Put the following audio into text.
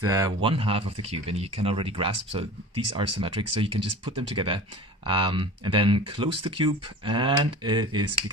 one half of the cube, and you can already grasp, so these are symmetric, so you can just put them together and then close the cube, and it is